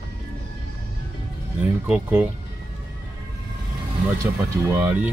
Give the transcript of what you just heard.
N'enkoko, ne chapati waali.